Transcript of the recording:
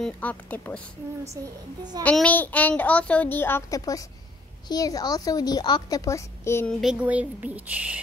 Octopus. And also the octopus. He is also the octopus in Big Wave Beach.